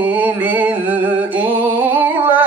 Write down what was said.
للإيمان.